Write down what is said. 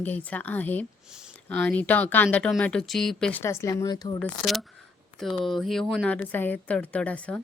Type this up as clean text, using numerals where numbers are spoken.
घ्यायचा आहे. आणि कांदा टोमॅटोची पेस्ट असल्यामुळे थोडंसं हे होणारच आहे तडतड असं.